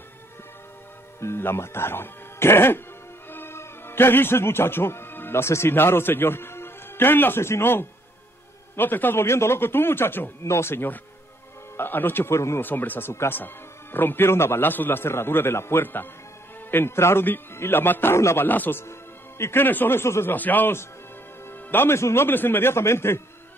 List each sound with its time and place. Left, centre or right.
1.2 s a man's voice: left
10.4 s a man's voice: left
12.4 s a man's voice: left
12.6 s a man's voice: left
13.1 s a man's voice: left
13.9 s a man's voice: left
18.1 s a man's voice: left
18.5 s speech: left
20.3 s a man's voice: left